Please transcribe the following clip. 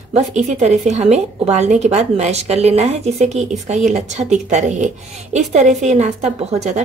बस इसी तरह से हमें उबालने के बाद मैश कर लेना है, जिससे कि इसका ये लच्छा दिखता रहे। इस तरह से ये नाश्ता बहुत ज़्यादा।